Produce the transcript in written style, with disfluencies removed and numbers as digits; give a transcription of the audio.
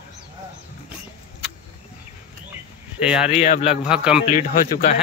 तैयारी अब लगभग कंप्लीट हो चुका है।